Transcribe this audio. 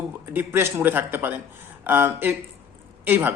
Depressed মুডে থাকতে পারেন, এইভাবে।